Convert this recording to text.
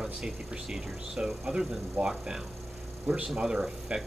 On safety procedures. So other than walkdown, what are some other effective